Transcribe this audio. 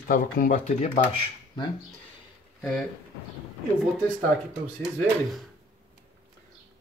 Estava com bateria baixa, né? Eu vou testar aqui para vocês verem.